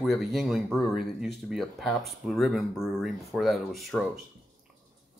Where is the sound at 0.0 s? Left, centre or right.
Centre.